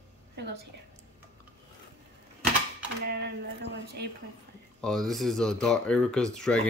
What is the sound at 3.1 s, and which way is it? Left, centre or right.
Speech, right.